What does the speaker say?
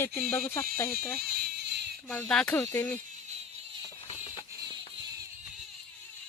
येतील, बघू शकता इथं, तुम्हाला दाखवते मी.